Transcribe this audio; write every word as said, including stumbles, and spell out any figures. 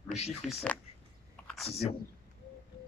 Le chiffre est simple, c'est zéro.